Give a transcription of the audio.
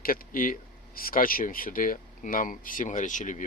І скачуємо сюди нам всім гаряче любимий.